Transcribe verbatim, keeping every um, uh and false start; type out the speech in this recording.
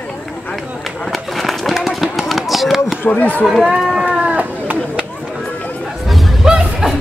Sorry, sorry.